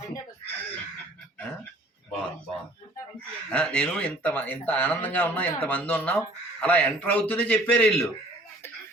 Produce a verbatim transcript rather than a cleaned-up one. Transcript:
ఆ? బాగుంది బాగుంది. ఆ, నేను ఇంత ఇంత ఆనందంగా ఉన్నా, ఇంతమంది ఉన్నాం, అలా ఎంటర్ అవుతూనే చెప్పారు వీళ్ళు.